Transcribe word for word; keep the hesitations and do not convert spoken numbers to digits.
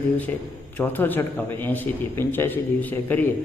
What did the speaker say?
દિવસે, ચોથો છંટકાવ એંશીથી પંચ્યાસી દિવસે કરીએ.